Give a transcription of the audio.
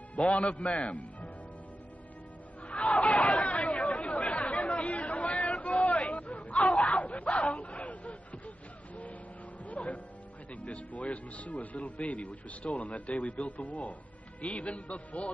Born of Man. He's a wild boy. I think this boy is Messua's little baby, which was stolen that day we built the wall. Even before